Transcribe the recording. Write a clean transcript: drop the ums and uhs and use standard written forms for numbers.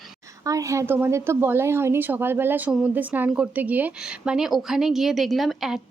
আর হ্যাঁ, তোমাদের তো বলাই হয়নি, সকালবেলা সমুদ্রে স্নান করতে গিয়ে মানে ওখানে গিয়ে দেখলাম এত।